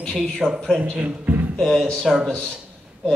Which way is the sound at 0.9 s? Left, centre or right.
Right.